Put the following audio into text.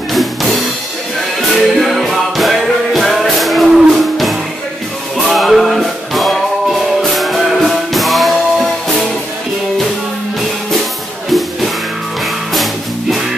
Can't hear my baby, so I call and call.